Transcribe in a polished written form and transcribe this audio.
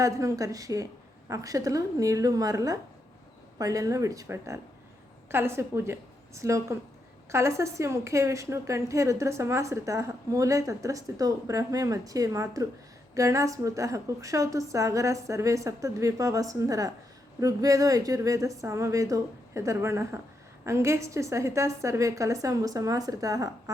ఆరాధనం కరిష్యే. అక్షతలు నీళ్లు మరల పళ్ళెంలో విడిచిపెట్టాలి. కలశ పూజ శ్లోకం. కలశస్య ముఖే విష్ణు కంఠే రుద్ర సమాశ్రితాః మూలే తత్ర స్థితో బ్రహ్మే మధ్యే మాతృ గణా స్మృతః కుక్షౌ తు సాగరాः సర్వే సప్తద్వీపా వసుంధర ఋగ్వేదో యజుర్వేద సామవేదో యథర్వణః అంగేశ్చ సహితాः సర్వే కలశాంబు సమాశ్రితాః.